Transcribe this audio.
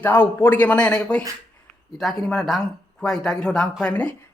তাৰ ওপৰদিকে মানে এনেকৈ কৰি ইটাখিনি মানে দাং খুৱাই, ইটাকেইটা দাং খুৱাই মানে।